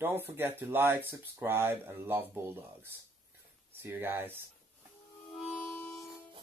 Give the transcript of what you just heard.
Don't forget to like, subscribe, and love bulldogs. See you guys.